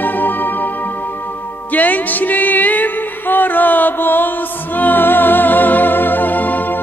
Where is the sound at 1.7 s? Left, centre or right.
Left.